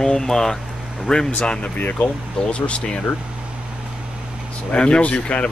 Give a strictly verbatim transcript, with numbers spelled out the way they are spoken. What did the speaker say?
Uh, rims on the vehicle. Those are standard. So that gives And those you kind of